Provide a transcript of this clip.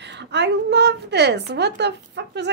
I love this. What the fuck was